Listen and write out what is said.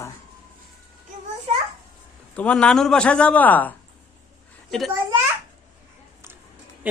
তোমার নানুর বাসায় যাবা? এটা।